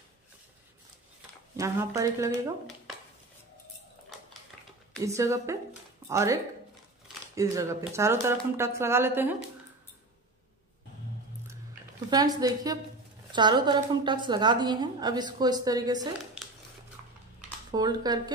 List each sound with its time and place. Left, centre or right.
1.6 s a woman's voice: centre
5.0 s a woman's voice: centre
12.1 s a woman's voice: centre
17.6 s a woman's voice: centre